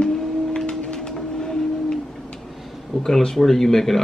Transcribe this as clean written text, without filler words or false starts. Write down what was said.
What kind of sweater you making?